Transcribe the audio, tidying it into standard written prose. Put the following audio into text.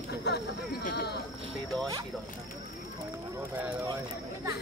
Đi rồi, đi rồi. Thôi về rồi.